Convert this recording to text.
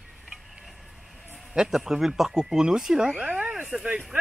Eh, t'as prévu le parcours pour nous aussi là? Ouais, mais ça fait exprès.